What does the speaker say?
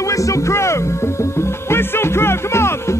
Whistle crew! Whistle crew, come on!